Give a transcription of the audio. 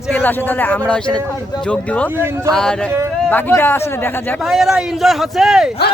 তেল আসে তাহলে আমরা আসলে যোগ দিব, আর বাকিটা আসলে দেখা যাক। ভাইয়েরা এনজয় হচ্ছে।